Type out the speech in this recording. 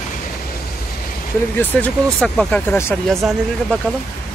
Şöyle bir gösterecek olursak bak arkadaşlar, yazıhanelere bakalım.